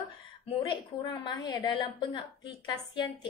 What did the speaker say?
Murid kurang mahir dalam pengaplikasian.